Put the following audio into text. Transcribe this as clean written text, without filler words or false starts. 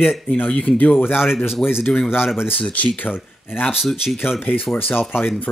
it. You know, you can do it without it. There's ways of doing it without it, but this is a cheat code. An absolute cheat code, pays for itself probably in the